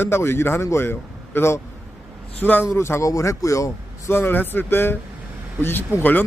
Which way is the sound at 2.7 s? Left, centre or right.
Left.